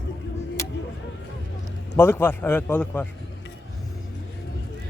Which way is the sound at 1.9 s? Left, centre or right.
Centre.